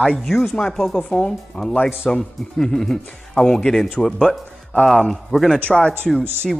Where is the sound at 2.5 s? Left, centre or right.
Centre.